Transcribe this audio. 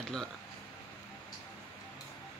Look.